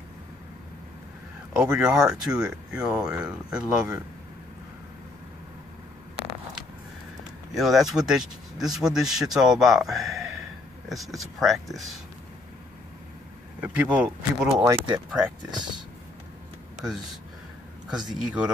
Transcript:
Open your heart to it, you know, and love it. You know, that's what this is what this shit's all about. It's a practice. And people don't like that practice, cause the ego